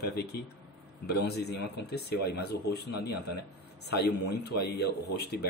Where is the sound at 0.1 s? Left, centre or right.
Left.